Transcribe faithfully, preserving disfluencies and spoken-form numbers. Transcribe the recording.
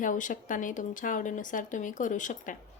घेऊ शकता नाही, तुमच्या आवडीनुसार तुम्ही करू शकता.